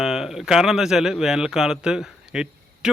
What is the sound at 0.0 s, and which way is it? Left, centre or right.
Speech, centre.